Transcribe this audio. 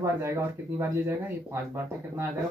बार जाएगा और कितनी बार ये जाएगा, ये 5 बार, तो कितना आ जाएगा?